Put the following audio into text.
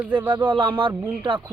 যেভাবে হলো আমার বোনটা।